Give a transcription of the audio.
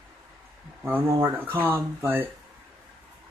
Or on Walmart.com, but.